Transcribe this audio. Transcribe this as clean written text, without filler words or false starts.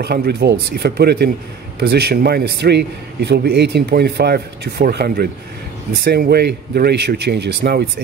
400 volts. If I put it in position -3, it will be 18.5 to 400. The same way the ratio changes. Now it's